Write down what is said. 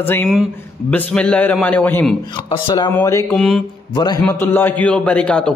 बिस्मिल्लाहिर्रहमानिर्रहीम। अस्सलामु अलैकुम वरहमतुल्लाहि वबरकातुहू।